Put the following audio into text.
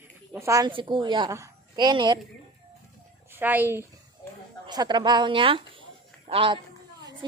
Kung saan si Kuya Kenneth, siya ay sa trabaho niya at si